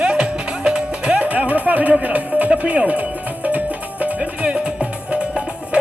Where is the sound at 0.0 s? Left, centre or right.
Centre.